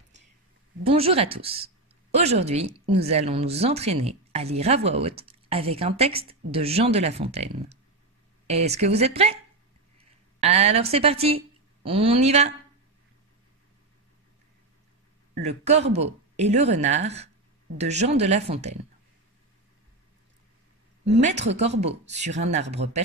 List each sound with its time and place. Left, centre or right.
0.8 s a woman's voice: centre
15.4 s speech: right
21.0 s speech: right